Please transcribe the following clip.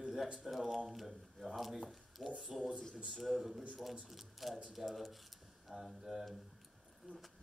The next bit along, and you know how many, what floors you can serve and which ones can prepare together, and.